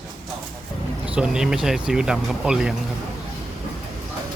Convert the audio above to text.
ส่วนนี้ไม่ใช่ซีอิ๊วดำครับโอเลี้ยงครับ